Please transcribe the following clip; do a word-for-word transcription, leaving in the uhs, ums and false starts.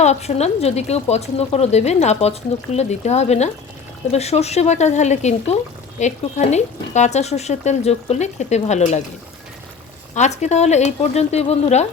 Optional, যদি কেউ পছন্দ করো দেবে, না পছন্দ করলে দিতে হবে না। তবে সর্ষে বাটা ঝালে কিন্তু একটুখানি কাঁচা সর্ষের তেল যোগ করলে খেতে ভালো লাগে। আজকে তাহলে এই পর্যন্তই বন্ধুরা।